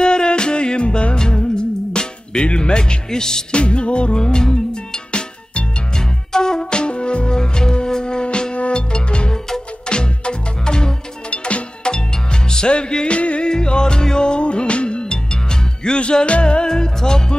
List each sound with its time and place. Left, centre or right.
0.0 s music: left
1.1 s music: left
3.5 s music: left
4.2 s music: left
5.1 s music: left
5.9 s music: left
6.6 s wind instrument: left
7.3 s music: left
11.2 s music: left
11.8 s music: left
13.5 s music: left
15.0 s music: left
16.6 s music: left